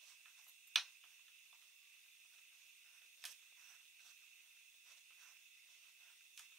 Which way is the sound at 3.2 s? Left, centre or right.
Centre.